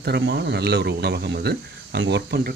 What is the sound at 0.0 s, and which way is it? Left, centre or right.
Speech, right.